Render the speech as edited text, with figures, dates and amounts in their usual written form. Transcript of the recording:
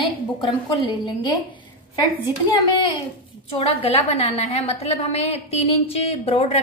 Buckram को ले लेंगे। फ्रेंड्स, जितने हमें चौड़ा गला बनाना है, मतलब हमें 3 इंच ब्रॉड।